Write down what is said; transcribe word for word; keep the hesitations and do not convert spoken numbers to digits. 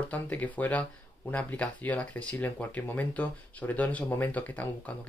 Importante que fuera una aplicación accesible en cualquier momento, sobre todo en esos momentos que estamos buscando.